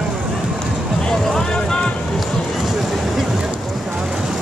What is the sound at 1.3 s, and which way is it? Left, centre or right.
Vehicle, centre.